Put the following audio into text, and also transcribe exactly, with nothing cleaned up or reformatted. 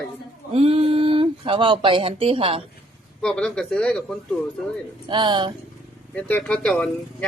อืมค่ะเว้าไปหันติค่ะ บอกไปนำกระเซยกับคนตู่เซย เออ เป็นแต่เขาเจ้าอัน